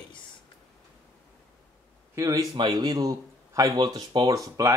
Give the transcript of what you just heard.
Here is my little high voltage power supply.